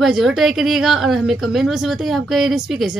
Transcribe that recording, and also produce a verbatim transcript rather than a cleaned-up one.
बार जरूर ट्राई करिएगा और हमें कमेंट में बताइए आपका ये रेसिपी कैसे।